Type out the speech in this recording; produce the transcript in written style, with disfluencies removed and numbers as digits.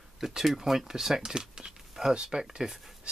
The 2-point perspective.